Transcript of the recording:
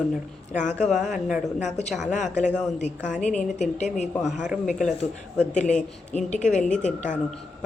రాఘవ అన్నాడు, నాకు చాలా ఆకలిగా ఉంది. కానీ నేను తింటే మీకు ఆహారం మిగలదు. వద్దులే, ఇంటికి వెళ్ళి తింటాను.